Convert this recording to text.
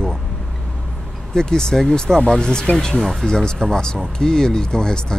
E aqui seguem os trabalhos nesse cantinho, ó. Fizeram a escavação aqui, ali tem um restante.